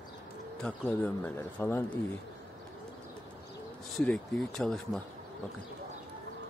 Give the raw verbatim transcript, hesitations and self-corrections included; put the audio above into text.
Takla dönmeleri falan iyi. Sürekli bir çalışma. Bakın.